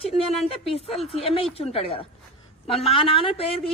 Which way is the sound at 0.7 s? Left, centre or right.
Centre.